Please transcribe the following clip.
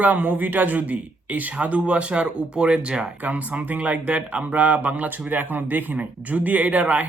মুভিটা যদি এই সাধু ভাষার উপরে যায়, কারণ something like that আমরা বাংলা ছবিতে এখনো দেখি নাই, যদি এটা।